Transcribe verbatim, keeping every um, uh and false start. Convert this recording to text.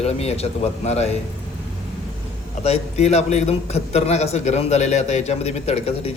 सगळं मी याच्यात वतणार आहे. आता हे तेल आपलं एकदम खतरनाक असं गरम झालेलं आहे. आता याच्यामध्ये मी तडक्यासाठी.